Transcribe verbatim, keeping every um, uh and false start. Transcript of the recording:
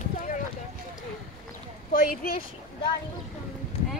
Poi i pesci, Dani.